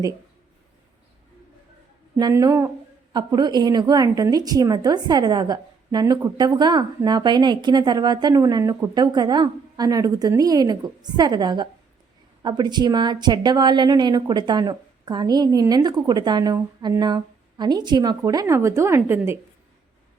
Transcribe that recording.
నన్ను అప్పుడు ఏనుగు అంటుంది చీమతో సరదాగా, నన్ను కుట్టవుగా, నా పైన ఎక్కిన తర్వాత నువ్వు నన్ను కుట్టవు కదా అని అడుగుతుంది ఏనుగు సరదాగా. అప్పుడు చీమ, చెడ్డ వాళ్ళను నేను కుడతాను, కానీ నిన్నెందుకు కుడతాను అన్నా అని చీమ కూడా నవ్వుతూ అంటుంది.